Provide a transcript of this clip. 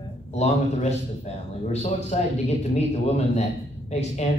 Along with the rest of the family. We're so excited to get to meet the woman that makes Andrew.